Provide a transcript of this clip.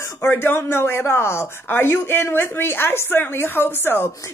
or don't know at all. Are you in with me? I certainly hope so.